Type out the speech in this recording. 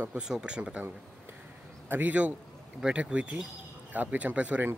आपको 100% बताऊंगा। अभी जो बैठक हुई थी आपके चंपई सोरेन।